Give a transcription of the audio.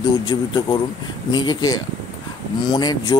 উজ্জীবিত করুন। নিজেকে মনের জোর।